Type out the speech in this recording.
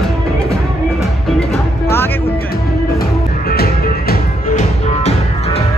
आगे घूम के।